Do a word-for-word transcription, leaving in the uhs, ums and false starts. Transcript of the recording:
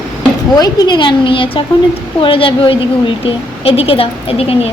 ওই দিকে কেন নিয়ে যাচ্ছে? এখন তো পড়ে যাবে ওইদিকে উল্টে। এদিকে দাও, এদিকে নিয়ে।